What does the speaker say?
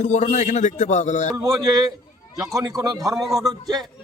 দুর্ঘটনা এখানে দেখতে পাওয়া গেল। বলবো যে যখনই কোনো ধর্মঘট হচ্ছে,